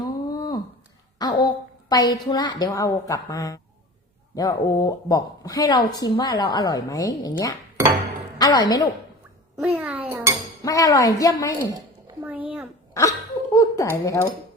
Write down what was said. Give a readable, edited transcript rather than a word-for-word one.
อ๋อ อาโอไปธุระเดี๋ยวอาโอกลับมา เดี๋ยวอาโอบอกให้เราชิมว่าเราอร่อยไหมอย่างเงี้ย อร่อยไหมลูก ไม่อร่อย ไม่อร่อยเยี่ยมไหม ไม่อ่ะ อ้าวตายแล้ว